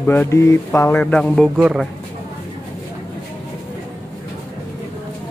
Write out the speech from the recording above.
Abadi Paledang Bogor ya.